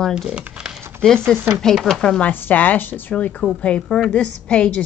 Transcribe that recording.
Want to do. This is some paper from my stash. It's really cool paper. This page is